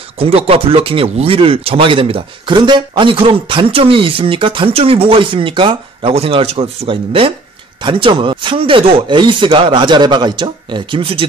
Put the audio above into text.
공격과 블로킹의 우위를 점하게 됩니다. 그런데 아니 그럼 단점이 있습니까? 단점이 뭐가 있습니까? 라고 생각할 수가 있는데, 단점은 상대도 에이스가 라자레바가 있죠. 예, 김수지.